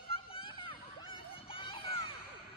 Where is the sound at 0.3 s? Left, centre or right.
Centre.